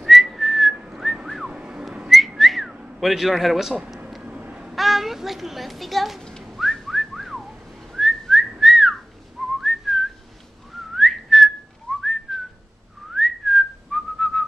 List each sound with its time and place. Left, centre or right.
0.0 s whistling: centre
1.4 s car alarm: right
2.0 s whistling: centre
3.0 s a man's voice: centre
4.2 s a sound: right
4.7 s a child's voice: centre
6.4 s whistling: centre